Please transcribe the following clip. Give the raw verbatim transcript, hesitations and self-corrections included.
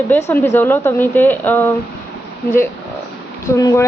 बेसन भिजवलं होतं मी ते, म्हणजे चुनगोळ्या.